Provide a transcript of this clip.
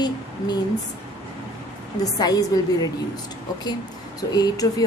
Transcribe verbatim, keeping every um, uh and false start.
Means the size will be reduced. Okay, so atrophy.